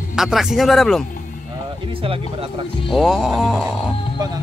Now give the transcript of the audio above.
Atraksinya udah ada belum? Ini saya lagi beratraksi. Oh.